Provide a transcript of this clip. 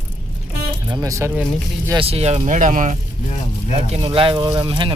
અને અમે સર્વે નીકળી ગયા છીએ હવે મેળામાં. બાકીનું લાઈવ હવે અમે હે ને.